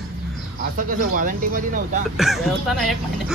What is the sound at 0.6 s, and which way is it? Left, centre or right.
Speech, right.